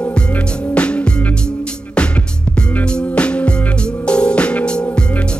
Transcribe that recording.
(no speech)